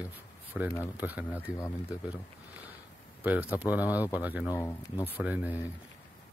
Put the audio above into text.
Frena regenerativamente, pero está programado para que no frene.